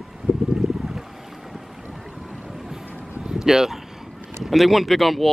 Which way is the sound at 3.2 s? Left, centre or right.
Centre.